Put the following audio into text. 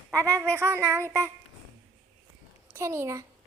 ไปไปไปเข้าน้ำนี่ไป แค่นี้นะ